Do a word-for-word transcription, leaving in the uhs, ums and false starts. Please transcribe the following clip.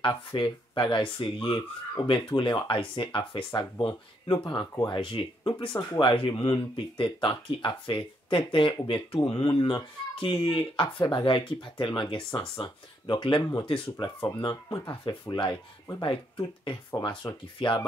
Ap fè bagay serye oubyen tou lè yon Ayisyen ap fè sak bon, nou pa ankouraje. Nou plis ankouraje moun petèt ki ap fè tenten oubyen tou moun ki ap fè bagay ki pa tèlman gen sans. Donk lè m monte sou platfòm nan, mwen pa fè foulay. Mwen bay tout enfòmasyon ki fyab.